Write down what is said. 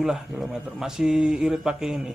lah kilometer. Masih irit pakai ini.